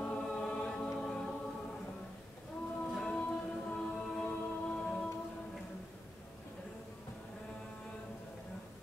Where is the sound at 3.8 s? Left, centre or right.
Left.